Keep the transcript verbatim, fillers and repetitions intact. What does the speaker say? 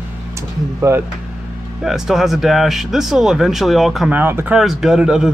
But yeah, it still has a dash. This will eventually all come out. The car is gutted other